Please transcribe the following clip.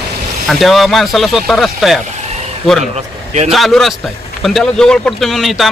आणि त्या माणसाला स्वतः रस्ता आहे आता वरून चालू रस्ता आहे, पण त्याला जवळ पडतो म्हणून इथं.